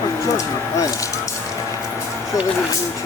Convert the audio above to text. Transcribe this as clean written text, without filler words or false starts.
Aynen. Şöyle bir.